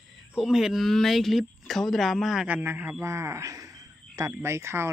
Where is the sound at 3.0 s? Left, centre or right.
Right.